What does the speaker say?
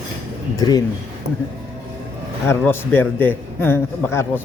Green. Arroz verde. Baka arroz.